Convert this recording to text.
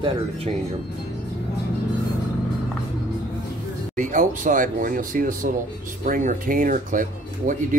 Better to change them. The outside one, you'll see this little spring retainer clip. What you do